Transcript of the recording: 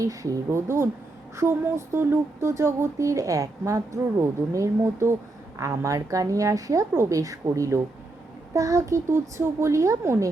সে রোদন সমস্ত লুপ্ত জগতের একমাত্র রোদনের মতো আমার কানে আসিয়া প্রবেশ করিল। তাহাকে তুচ্ছ বলিয়া মনে।